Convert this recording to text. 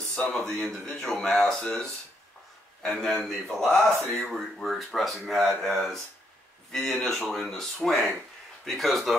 Sum of the individual masses, and then the velocity, we're expressing that as V initial in the swing, because the